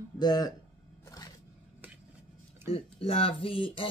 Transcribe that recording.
The La Vie.